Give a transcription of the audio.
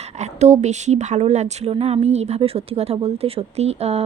এত বেশি ভালো লাগছিল না, আমি এভাবে সত্যি কথা বলতে সত্যি।